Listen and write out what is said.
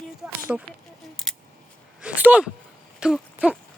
Стоп. Стоп! Там.